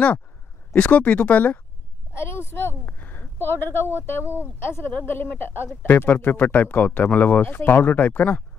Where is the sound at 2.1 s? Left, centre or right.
Left.